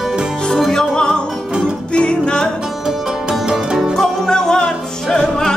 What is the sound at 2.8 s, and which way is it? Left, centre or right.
Music, centre.